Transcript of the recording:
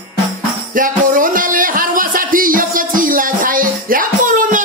या कोरोनाले हरवासाठी एकच इलाज आहे, या कोरोना.